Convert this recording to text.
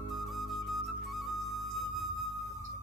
(no speech)